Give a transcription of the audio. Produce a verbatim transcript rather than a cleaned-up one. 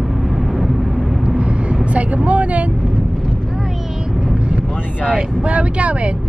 Say good morning. Morning. Good morning, guys. So, where are we going?